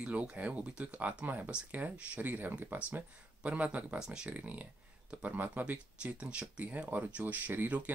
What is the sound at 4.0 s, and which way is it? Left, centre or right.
Speech, centre.